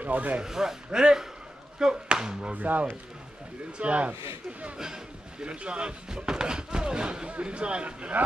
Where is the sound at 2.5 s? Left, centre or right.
Right.